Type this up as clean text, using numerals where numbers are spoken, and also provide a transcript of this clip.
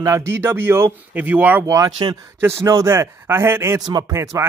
Now, DWO, if you are watching, just know that I had ants in my pants.